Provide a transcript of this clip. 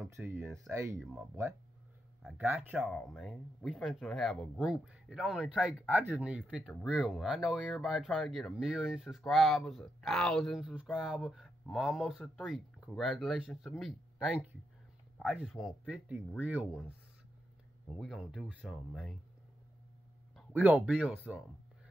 To you and save you, my boy. I got y'all, man. We finna have a group. It only take, I just need 50 real ones. I know everybody trying to get 1 million subscribers, 1,000 subscribers. I'm almost a 3. Congratulations to me. Thank you. I just want 50 real ones. And we gonna do something, man. We gonna build something.